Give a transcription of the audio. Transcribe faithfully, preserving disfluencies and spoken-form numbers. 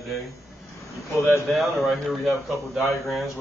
Day. You pull that down, and right here we have a couple of diagrams.